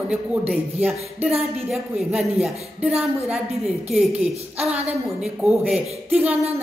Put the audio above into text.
Nĩ kũndeithia, ndĩrathire kwĩng'ania, ndĩramwĩra ndirĩ kĩkĩ, araremwo nĩ kũhe. Tigana.